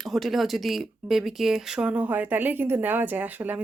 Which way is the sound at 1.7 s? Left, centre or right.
Right.